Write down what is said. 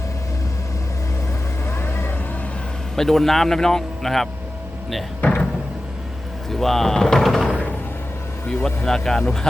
ไม่โดนน้ำนะพี่น้องนะครับ เนี่ย ถือว่า วิวัฒนาการว่า